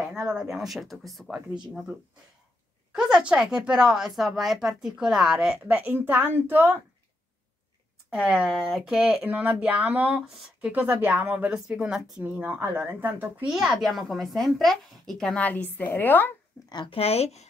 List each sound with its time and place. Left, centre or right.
0.1 s a woman's voice: centre
2.9 s speech: centre; by 6.8 s right
8.1 s speech: centre
9.2 s speech: centre
10.7 s speech: right
12.2 s speech: right
13.5 s a woman's voice: centre
15.3 s a woman's voice: left
16.6 s speech: left